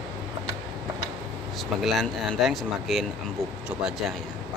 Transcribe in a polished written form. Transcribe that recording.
Semakin enteng semakin empuk, coba aja ya.